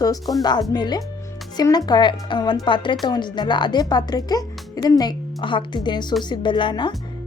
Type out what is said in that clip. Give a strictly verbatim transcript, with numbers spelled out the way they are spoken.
ಸೋಸ್ಕೊಂಡು ಆದಮೇಲೆ ಸಿಮ್ನ ಕ ಒಂದು ಪಾತ್ರೆ ತೊಗೊಂಡಿದ್ನಲ್ಲ, ಅದೇ ಪಾತ್ರೆಗೆ ಇದನ್ನು ಹಾಕ್ತಿದ್ದೀನಿ ಸೋಸಿದ ಬೆಲ್ಲನ.